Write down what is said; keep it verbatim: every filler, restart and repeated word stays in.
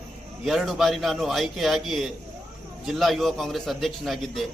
ಎರಡು ಬಾರಿ ನಾನು ಆಯ್ಕೆಯಾಗಿ ಜಿಲ್ಲಾ ಯುವ ಕಾಂಗ್ರೆಸ್ ಅಧ್ಯಕ್ಷನಾಗಿದ್ದೆ.